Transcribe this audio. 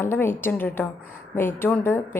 നല്ല വെയിറ്റ് ഉണ്ട് കേട്ടോ, വെയിറ്റും ഉണ്ട്.